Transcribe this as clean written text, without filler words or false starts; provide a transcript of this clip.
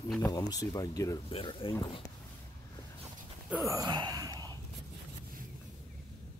You know, I'm gonna see if I can get it a better angle.